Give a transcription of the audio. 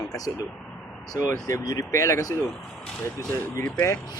Kasut tu. So saya pergi repair lah kasut tu. Saya pergi repair.